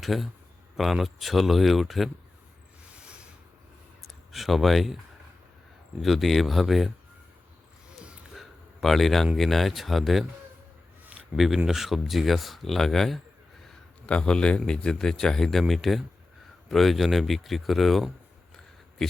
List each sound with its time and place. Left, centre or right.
0.0 s speech: centre
2.9 s a sound: centre
4.0 s speech: centre
6.0 s speech: centre
8.4 s speech: centre
11.3 s speech: centre
14.1 s speech: centre